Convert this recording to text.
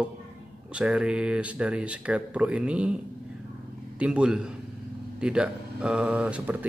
Series dari Skate Pro ini timbul, tidak seperti